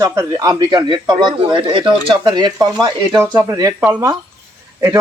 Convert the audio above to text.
আপনার American red পালমা, এটা হচ্ছে আপনার রেড পালমা, এটা হচ্ছে আপনার রেড পালমা, এটা।